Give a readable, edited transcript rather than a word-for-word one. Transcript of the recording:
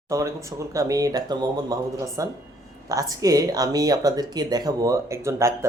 আসসালামু আলাইকুম সকলকে, আমি ডাক্তার মোহাম্মদ মাহমুদুল হাসান। তো আজকে আমি আপনাদেরকে দেখাবো একজন ডাক্তার।